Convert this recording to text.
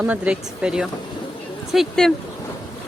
Bana direktif veriyor. Çektim.